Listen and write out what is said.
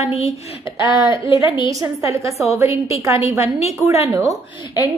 కానీ లేదా నేషన్స్ తాలూకా సోవరింటీ కానీ ఇవన్నీ కూడాను.